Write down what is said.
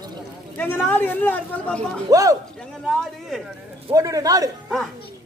எங்க நாடு என்ன நாடு சொல்லு பாப்பா. ஓ, எங்க நாடு உன்னுடைய நாடு.